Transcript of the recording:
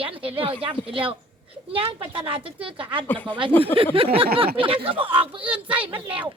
ยนให้แล้วย้ำให้แล้ว ย่างไปตลาดซื้อๆกับอันแล้วก็ไว้ เป็นหยังก็บอกออกมืออื่นใส่มันแล้ว